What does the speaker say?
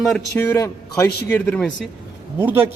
Çeviren kayışı gerdirmesi buradaki.